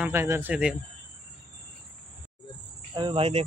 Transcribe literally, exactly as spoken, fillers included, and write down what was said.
Camera इधर से दे। अरे भाई देख।